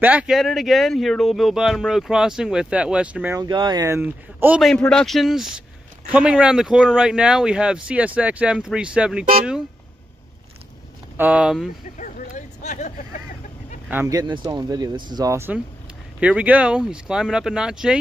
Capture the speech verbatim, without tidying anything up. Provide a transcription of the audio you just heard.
Back at it again here at Old Mill Bottom Road Crossing with that Western Maryland guy and Old Main Productions. Coming around the corner right now, we have C S X M three seventy-two. Um, Really, Tyler? I'm getting this all in video. This is awesome. Here we go. He's climbing up a notch eight.